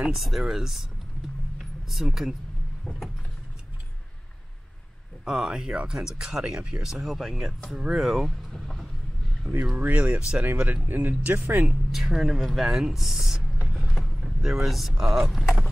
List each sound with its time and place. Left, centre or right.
0.1 s speech: centre
1.9 s speech: centre
5.2 s speech: centre
6.9 s speech: centre
8.5 s vehicle: centre
9.5 s speech: centre
9.8 s speech: right
10.4 s speech: right
11.9 s speech: centre
13.7 s a sound: centre
14.2 s speech: centre